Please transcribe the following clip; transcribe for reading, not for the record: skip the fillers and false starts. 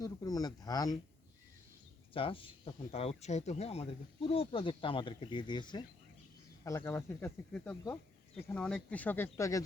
প্রচুর পরিমাণে ধান চাষ, তখন তারা উৎসাহিত হয়ে আমাদেরকে পুরো প্রজেক্টটা আমাদেরকে দিয়ে দিয়েছে। এলাকাবাসীর কাছে কৃতজ্ঞ। এখানে অনেক কৃষক একটু আগে।